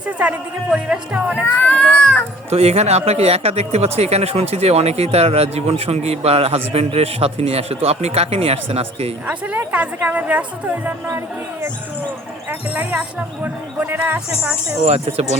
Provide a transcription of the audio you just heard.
চারিদিকে পরিবেশটাও অনেক সুন্দর। তো এখানে আপনাকে একা দেখতে পাচ্ছি, এখানে শুনছি যে অনেকেই তার জীবনসঙ্গী বা হাজবেন্ডের সাথে নিয়ে আসে, তো আপনি কাকে নিয়ে আসছেন আজকে? আসলে কাজে কামে ব্যস্ত তো, ওই জন্য আর কি একটু একলাই আসলাম, বোনেরা আশেপাশে। ও আচ্ছা আচ্ছা।